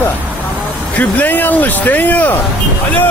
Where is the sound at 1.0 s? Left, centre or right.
Left.